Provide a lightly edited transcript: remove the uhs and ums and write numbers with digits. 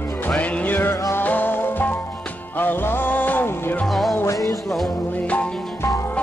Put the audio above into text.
When you're all alone, you're always lonely.